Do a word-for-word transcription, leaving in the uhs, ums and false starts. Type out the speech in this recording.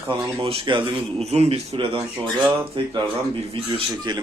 Kanalıma hoş geldiniz. Uzun bir süreden sonra tekrardan bir video çekelim.